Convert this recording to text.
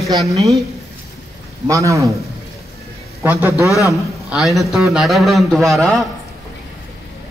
మనం కొంత దూరం ఆయనతో నడవడం ద్వారా.